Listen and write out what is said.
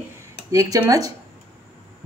1 चम्मच।